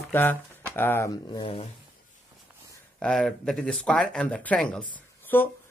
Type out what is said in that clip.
The that is the square and the triangles. So